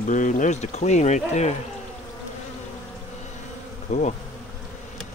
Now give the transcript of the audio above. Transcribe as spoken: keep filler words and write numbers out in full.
Brood. And there's the queen right there. Cool.